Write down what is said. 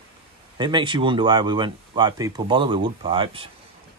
It makes you wonder why people bother with wood pipes.